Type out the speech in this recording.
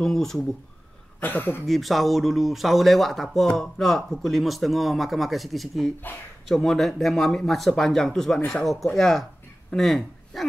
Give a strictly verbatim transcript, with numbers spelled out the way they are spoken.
Tunggu subuh. Ataupun pergi sahur dulu. Sahur lewat tak apa. Tak, pukul lima setengah makan-makan sikit-sikit. Cuma dia, dia mau ambil masa panjang tu sebab nak isap rokok ya. Ni. Jangan.